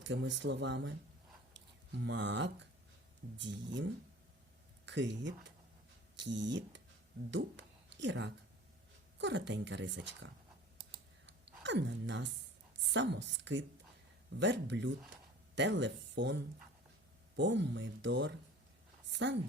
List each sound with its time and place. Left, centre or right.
0.0 s speech: right
4.9 s speech: right
11.3 s a sound: right
12.8 s a woman's voice: right